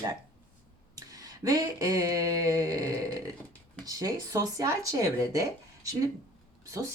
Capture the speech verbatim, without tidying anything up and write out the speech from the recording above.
Ve e, şey sosyal çevrede şimdi sosyal